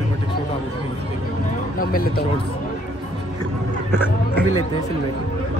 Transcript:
मैं लेता हूँ, अभी लेते हैं सिनेमेटिक।